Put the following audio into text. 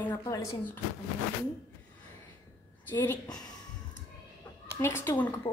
எங்கள் அப்பா வேலை செஞ்சுட்டு இருக்காங்க. சரி, நெக்ஸ்ட்டு உனக்கு.